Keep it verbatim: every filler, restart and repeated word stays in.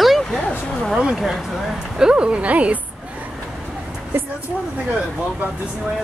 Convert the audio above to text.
Really? Yeah, she was a Roman character there. Ooh, nice. See, that's one of the things I love about Disneyland.